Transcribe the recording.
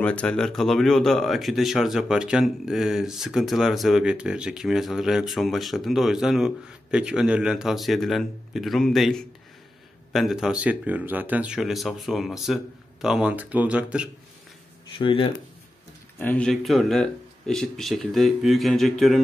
Metaller kalabiliyor. O da aküde şarj yaparken sıkıntılara sebebiyet verecek kimyasal reaksiyon başladığında. O yüzden o pek önerilen, tavsiye edilen bir durum değil. Ben de tavsiye etmiyorum zaten. Şöyle saf su olması daha mantıklı olacaktır. Şöyle enjektörle eşit bir şekilde büyük enjektörüm.